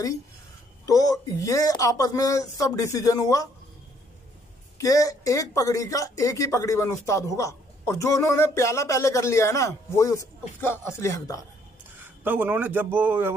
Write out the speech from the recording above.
तो ये आपस में सब डिसीजन हुआ कि एक पगड़ी का एक ही पगड़ीबंद उस्ताद होगा और जो उन्होंने प्याला पहले कर लिया है ना, वही उसका असली हकदार है। तो उन्होंने जब वो